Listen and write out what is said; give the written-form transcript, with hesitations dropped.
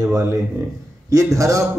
वाले हैं। ये धरा।